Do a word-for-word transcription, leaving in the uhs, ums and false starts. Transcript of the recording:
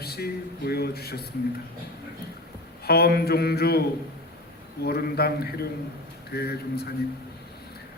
없이 보여주셨습니다. 화엄종주 월운당 해룡 대종사님.